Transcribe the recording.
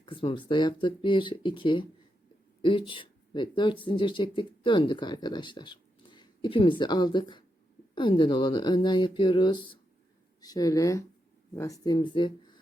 Kısmımızı da yaptık. 1, 2, 3 ve 4 zincir çektik. Döndük arkadaşlar. İpimizi aldık. Önden olanı önden yapıyoruz. Şöyle lastiğimizi.